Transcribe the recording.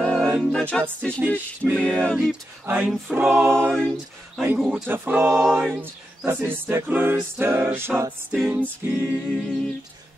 Dein Schatz dich nicht mehr liebt. Ein Freund, ein guter Freund, das ist der größte Schatz, den's gibt.